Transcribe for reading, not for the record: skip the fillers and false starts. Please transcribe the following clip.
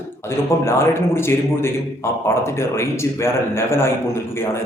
അതിനൊപ്പം ലാലേട്ടനും കൂടി ചേരുമ്പോഴത്തേക്കും ആ പടത്തിന്റെ റേഞ്ച് വേറെ ലെവലായി ഇപ്പോൾ നിൽക്കുകയാണ്.